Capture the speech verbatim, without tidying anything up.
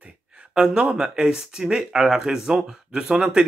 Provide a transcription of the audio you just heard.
Un homme est estimé à la raison de son intelligence.